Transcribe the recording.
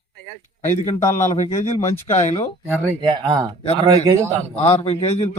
5 quintal 40 కేజీలు మంచి కాయలు. 60 కేజీలు తాలుకాయలు. 60 కేజీలు.